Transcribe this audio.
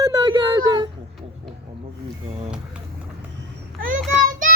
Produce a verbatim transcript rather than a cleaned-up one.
Daha geldi. Of of of, amma büyük ha.